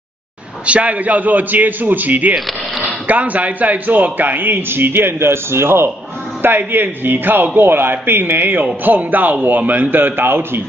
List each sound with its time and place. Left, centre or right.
0.7 s speech: right
6.4 s speech: right